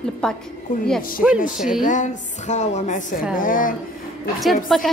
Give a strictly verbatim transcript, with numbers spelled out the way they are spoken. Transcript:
ال pack. كل شيء. كلشي. شعبان، السخاوه مع شعبان. حتى هاد ال pack.